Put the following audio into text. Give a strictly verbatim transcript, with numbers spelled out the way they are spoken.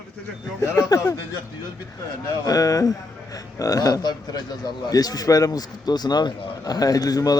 Her hafta bitecek diyoruz, bitmiyor. Ne var? Ee, Bu hafta bitireceğiz Allah. Geçmiş bayramınız kutlu olsun abi. Hayırlı cumalar.